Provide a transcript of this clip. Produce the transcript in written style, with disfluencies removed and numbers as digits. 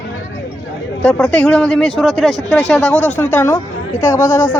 तर प्रत्येक व्हिडिओमध्ये मी सुरुवातीला शेतकऱ्याच्या दाखवत असतो मित्रांनो. इथं बाजार.